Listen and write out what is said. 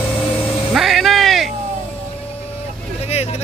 Naik, naik.